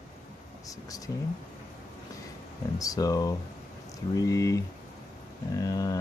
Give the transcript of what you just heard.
16. And so 3,